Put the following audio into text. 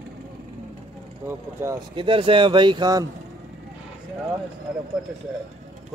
250। किधर से हैं भाई खान?